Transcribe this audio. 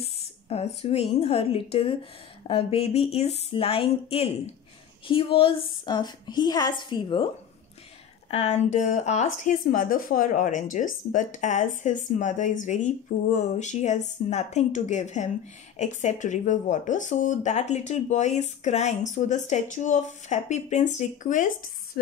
Sewing her little baby is lying ill. He has fever and asked his mother for oranges, but as his mother is very poor, she has nothing to give him except river water. So that little boy is crying. So the statue of Happy Prince requests.